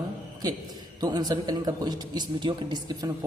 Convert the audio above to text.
Okay, तो उन सभी का लिंक आपको इस वीडियो के डिस्क्रिप्शन में।